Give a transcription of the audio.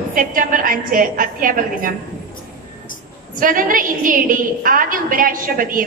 September 5 അധ്യാപക ദിനം. സ്വതന്ത്ര ഇന്ത്യയുടെ ആദ്യ ഉപരാഷ്ട്രപതിയും.